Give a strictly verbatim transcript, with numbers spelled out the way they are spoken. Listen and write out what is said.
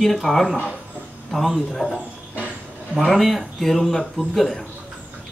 කියන කාරණාව තමන් විතරයි දන්නේ. මරණය තේරුම්ගත් පුද්ගලයා.